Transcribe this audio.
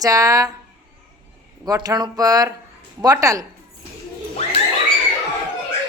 ચા ગોઠણ ઉપર બોટલ.